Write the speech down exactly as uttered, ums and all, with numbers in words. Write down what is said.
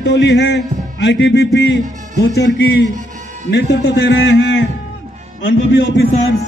टोली है I T B P Gauchar की नेतृत्व दे रहे हैं अनुभवी ऑफिसर।